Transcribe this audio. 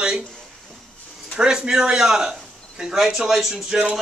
Chris Muriana. Congratulations, gentlemen.